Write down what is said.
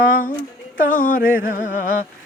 Tarera.